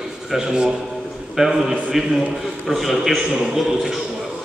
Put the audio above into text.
Скажімо, певну відповідну профілактичну роботу у цих школах.